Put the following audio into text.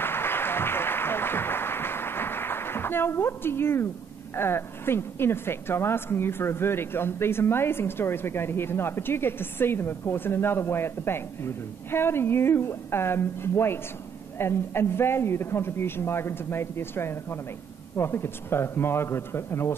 Now, what do you think, in effect? I'm asking you for a verdict on these amazing stories we're going to hear tonight, but you get to see them, of course, in another way at the bank. We do. How do you weight and value the contribution migrants have made to the Australian economy? Well, I think it's both migrants and also